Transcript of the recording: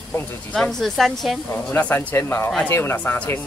梦子几千？梦子3000。哦，有那3000嘛，啊，这有那3000。